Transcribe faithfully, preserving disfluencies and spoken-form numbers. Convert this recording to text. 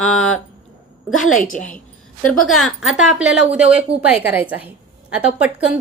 घालायची आहे. तर बघा, आता आपल्याला उद्या एक उपाय करायचा आहे. आता पटकन.